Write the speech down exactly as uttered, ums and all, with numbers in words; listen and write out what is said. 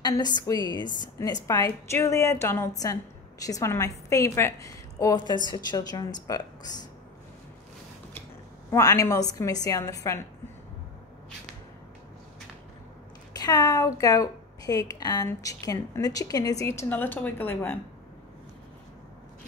And the Squeeze, and it's by Julia Donaldson. She's one of my favourite authors for children's books. What animals can we see on the front? Cow, goat, pig and chicken. And the chicken is eating a little wiggly worm.